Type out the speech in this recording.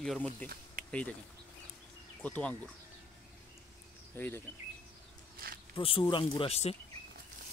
ইয়ের মধ্যে এই দেখেন কত আঙ্গুর, এই দেখেন প্রচুর আঙ্গুর আসছে।